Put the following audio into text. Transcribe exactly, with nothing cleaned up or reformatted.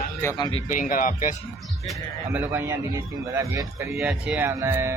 ત્યાં રિપેરિંગ કરવા આપ્યો છે. અમે લોકો અહીંયા દિનેશથી બધા વેટ કરી રહ્યા છીએ અને.